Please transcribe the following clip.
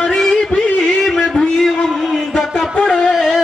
गरीबी में भी उम्दा कपड़े।